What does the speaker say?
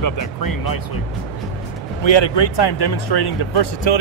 Up that cream nicely. We had a great time demonstrating the versatility.